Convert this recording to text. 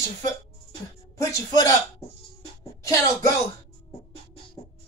Put your foot up. Kettle go.